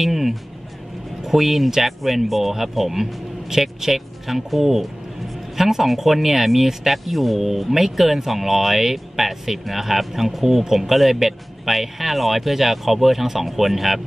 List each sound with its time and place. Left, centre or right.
0.0 s music: centre
1.2 s speech: centre